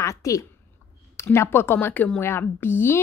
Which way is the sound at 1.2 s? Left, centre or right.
Left.